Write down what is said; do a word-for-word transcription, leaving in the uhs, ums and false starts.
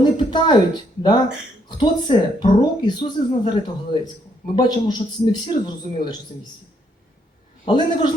Вони питають, да, хто це? Пророк Ісус із Назарету Галилейського. Ми бачимо, що це не всі зрозуміли, що це Месія. Але неважливо.